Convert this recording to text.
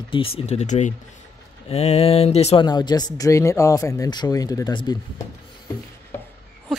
This into the drain. And this one I'll just drain it off and then throw it into the dustbin.